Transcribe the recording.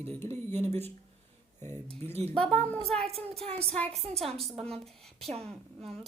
İlgili yeni bir bilgi. Babam Mozart'ın bir tane şarkısını çalmıştı bana piyanomda.